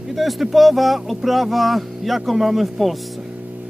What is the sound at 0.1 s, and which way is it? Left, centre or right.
Speech, centre.